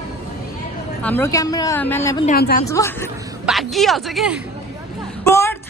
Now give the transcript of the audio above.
हाम्रो क्यामेराम्यानलाई पनि ध्यान चाहन्छु म, भागिहाल्छ के। बर्थ।